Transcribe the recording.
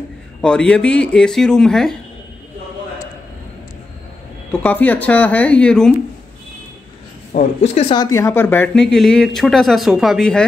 और ये भी एसी रूम है, तो काफ़ी अच्छा है ये रूम। और उसके साथ यहाँ पर बैठने के लिए एक छोटा सा सोफ़ा भी है।